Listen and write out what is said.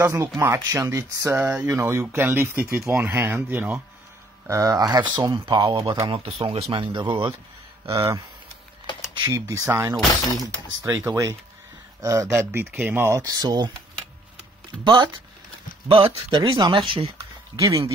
Doesn't look much, and it's, you know, you can lift it with one hand, you know. I have some power, but I'm not the strongest man in the world. Cheap design, obviously, straight away that bit came out. So, but the reason I'm actually giving